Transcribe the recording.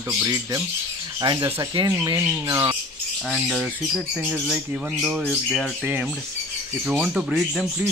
To breed them. And the second main and the secret thing is, like, even though if they are tamed, if you want to breed them, please.